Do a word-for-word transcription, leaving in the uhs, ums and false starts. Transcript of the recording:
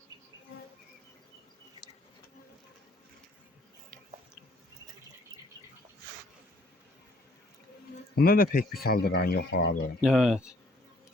Bunda da pek bir saldıran yok abi. Evet.